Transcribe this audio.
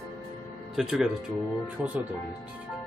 저쪽에도 쭉 효소들이.